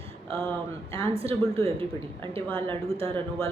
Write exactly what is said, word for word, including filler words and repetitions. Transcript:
Answerable to everybody. అంటే వాళ్ళు అడుగుతారనో వాళ్ళు.